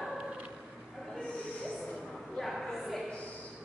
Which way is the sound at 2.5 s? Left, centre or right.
Centre.